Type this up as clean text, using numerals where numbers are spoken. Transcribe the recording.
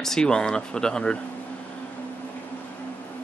See well enough at 100.